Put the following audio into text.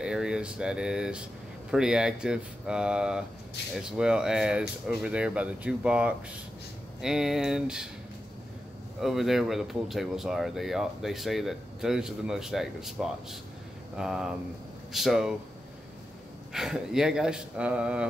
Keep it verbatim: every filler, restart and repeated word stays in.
Areas that is pretty active, uh, as well as over there by the jukebox and over there where the pool tables are. They, they say that those are the most active spots. Um, so yeah, guys, uh,